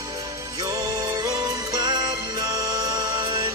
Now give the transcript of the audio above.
Your own cloud nine.